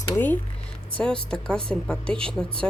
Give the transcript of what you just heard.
Це ось така симпатична. Це.